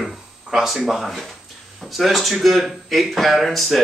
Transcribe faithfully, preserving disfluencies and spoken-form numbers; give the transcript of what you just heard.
Crossing behind it. So there's two good eight patterns that